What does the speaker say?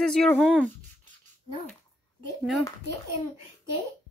This is your home. No. No. They.